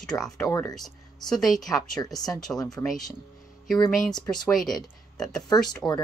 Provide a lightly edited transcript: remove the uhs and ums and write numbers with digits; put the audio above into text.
To draft orders, so they capture essential information. He remains persuaded that the First Order.